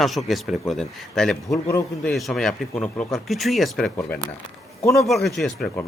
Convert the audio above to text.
Spray করে দেন। তাইলে ভুল করেও কিন্তু এই সময় আপনি কোনো প্রকার কিছুই স্প্রে করবেন না, কোনো প্রকার কিছু স্প্রে করবেন।